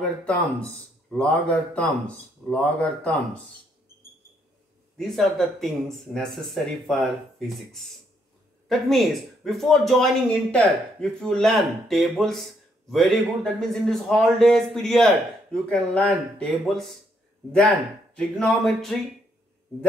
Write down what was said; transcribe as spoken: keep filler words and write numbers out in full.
Logarithms, logarithms, logarithms. These are the things necessary for physics. That means before joining inter, if you learn tables, very good. That means in this holidays period, you can learn tables, then trigonometry,